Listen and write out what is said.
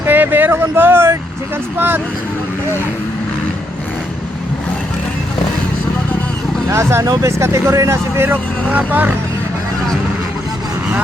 Okay, Bero on board. Second spot. Nasa novice category na si Bero, mga par.